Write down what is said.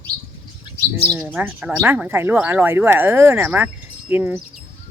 เออมาอร่อยไหมเหมือนไข่ลวกอร่อยด้วย เออเนี่ยมากิน